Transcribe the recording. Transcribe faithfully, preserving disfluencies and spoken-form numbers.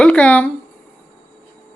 Welcome.